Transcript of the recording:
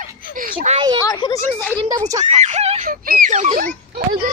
Hayır. Arkadaşımız elimde bıçak var. Yoksa öldürürüm. Öldürürüm.